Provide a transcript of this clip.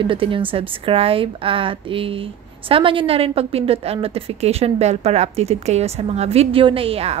Pindutin yung subscribe at isama nyo na rin pagpindot ang notification bell para updated kayo sa mga video na i-upload.